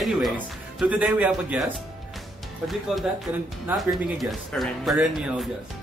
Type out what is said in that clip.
Anyways, so today we have a guest. What do you call that? Not being a guest. Perennial. Perennial guest.